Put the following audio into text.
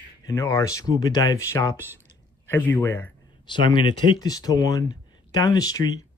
And there are scuba dive shops everywhere. So I'm going to take this to one down the street.